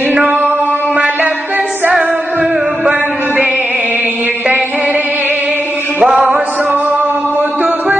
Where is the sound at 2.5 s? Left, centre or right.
Centre.